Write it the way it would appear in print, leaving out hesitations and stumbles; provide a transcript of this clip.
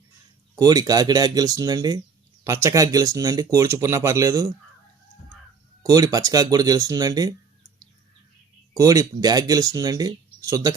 కోడి కాకిడాగ గెలుస్తుందండి. పచ్చకాకి గెలుస్తుందండి. కోడి చుప్పున్నా పర్లేదు. కోడి పచ్చకాకి కూడా గెలుస్తుందండి. కోడి డ్యాగ్ గెలుస్తుందండి. శుద్ధ.